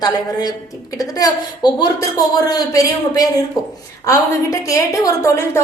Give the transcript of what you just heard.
தலைவர், கிட்டத்தட்ட ஒவ்வொருத்தருக்கும் ஒவ்வொரு பெரியவங்க பேர் இருக்கும். அவங்க கிட்ட கேட்டு ஒரு தொழில்.